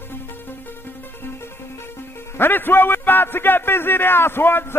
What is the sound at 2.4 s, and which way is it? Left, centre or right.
A man's voice, left.